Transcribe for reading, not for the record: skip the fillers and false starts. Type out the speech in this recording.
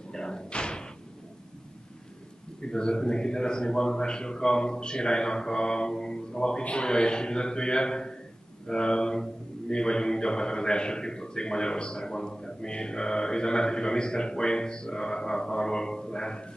Jelent. Üdvözlök mindenkit, Debreczeni Barnabás vagyok, a Sérályinak az alapítója és ügyvezetője. Mi vagyunk gyakorlatilag az első kriptocég Magyarországon, tehát mi üzemeltetjük a Mr. Coint, arról lehet.